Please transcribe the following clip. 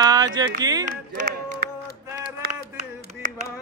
आज की।